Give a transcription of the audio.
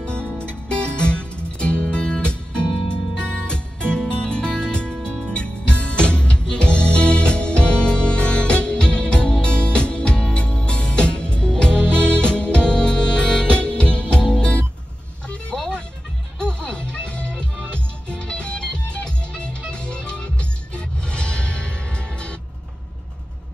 Phone.